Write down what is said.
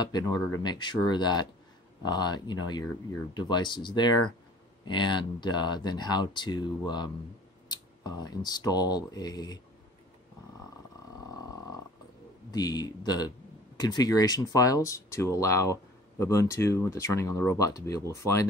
In order to make sure that you know your device is there, and then how to install the configuration files to allow Ubuntu that's running on the robot to be able to find.